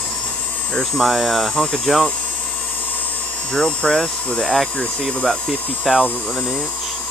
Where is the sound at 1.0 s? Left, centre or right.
Centre.